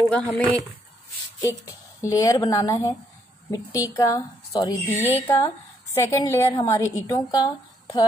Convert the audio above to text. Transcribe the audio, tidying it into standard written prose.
होगा, हमें एक लेयर बनाना है मिट्टी का, सॉरी दिए का। सेकंड लेयर हमारे ईंटों का, थर्ड।